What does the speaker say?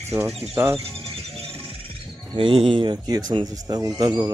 Se va a quitar. Y aquí es donde se está juntando.